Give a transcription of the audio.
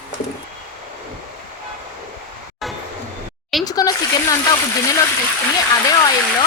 వేయించుకున్న చికెన్ అంతా ఒక గిన్నెలోకి తీసుకుని అదే ఆయిల్లో.